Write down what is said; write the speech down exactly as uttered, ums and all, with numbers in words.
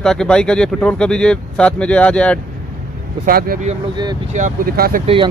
ताकि बाइक का जो है पेट्रोल का भी जो है साथ में जो है आज ऐड। तो साथ में अभी हम लोग जो है पीछे आपको दिखा सकते हैं।